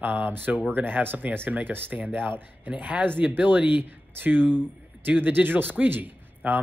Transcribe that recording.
So we're gonna have something that's gonna make us stand out. And it has the ability to do the digital squeegee.